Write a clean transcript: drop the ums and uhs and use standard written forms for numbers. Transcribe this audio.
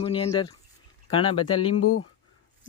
લીંબુની અંદર ઘણા બધા લીંબુ.